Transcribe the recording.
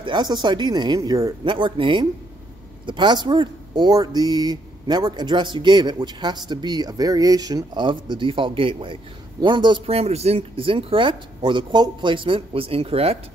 The SSID name, your network name, the password, or the network address you gave it, which has to be a variation of the default gateway. One of those parameters is incorrect, or the quote placement was incorrect.